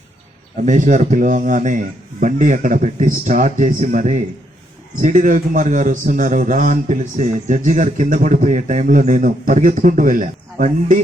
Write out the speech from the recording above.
రమేష్ గారు పిలవగానే బండి అక్కడ పెట్టి స్టార్ట్ చేసి మరి సిడి రవికుమార్ గారు వస్తున్నారు రా అని పిలిస్తే జడ్జి గారు కింద పడిపోయే టైంలో నేను పరిగెత్తుకుంటూ వెళ్ళా. బండి.